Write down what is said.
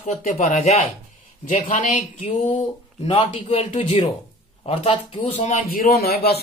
করতে পারা যায়, যেখানে Q not equal to 0, অর্থাৎ কিউ সমান 0 নয় বা।